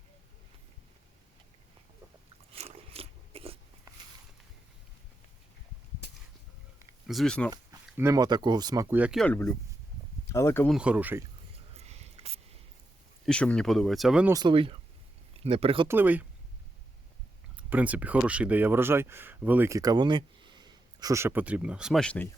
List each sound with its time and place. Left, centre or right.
2.5 s a sound: right
7.1 s speech: centre
7.5 s speech: centre
10.8 s speech: centre
11.8 s a sound: right
13.2 s speech: centre
14.3 s speech: right
15.9 s speech: centre
17.6 s speech: centre